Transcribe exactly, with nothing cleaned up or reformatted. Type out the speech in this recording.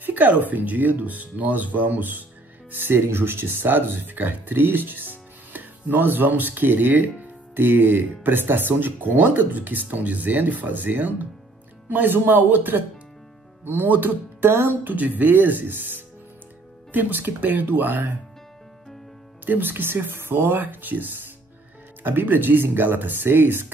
ficar ofendidos, nós vamos ser injustiçados e ficar tristes, nós vamos querer ter prestação de conta do que estão dizendo e fazendo, mas uma outra, um outro tanto de vezes, temos que perdoar, temos que ser fortes. A Bíblia diz em Gálatas seis,